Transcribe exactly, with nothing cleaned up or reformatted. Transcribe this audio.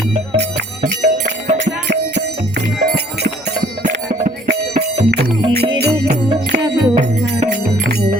দুঃখের বোঝা কোথায়।